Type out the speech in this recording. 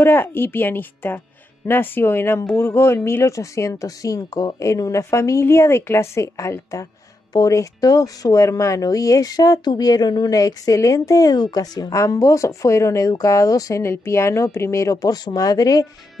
Y pianista. Nació en Hamburgo en 1805 en una familia de clase alta. Por esto, su hermano y ella tuvieron una excelente educación. Ambos fueron educados en el piano primero por su madre.